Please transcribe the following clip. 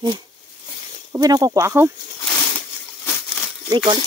Không biết nó có quả không? Đây có.